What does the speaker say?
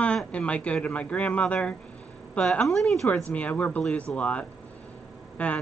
It might go to my grandmother. But I'm leaning towards me. I wear blues a lot. And